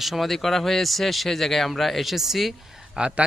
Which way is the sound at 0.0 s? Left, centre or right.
Centre.